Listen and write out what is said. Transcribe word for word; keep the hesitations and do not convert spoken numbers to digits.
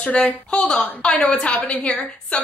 Yesterday. Hold on. I know what's happening here. Some